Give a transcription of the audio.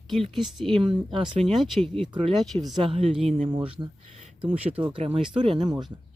Кількість, а свинячий і кролячий взагалі не можна, тому що то окрема історія, не можна.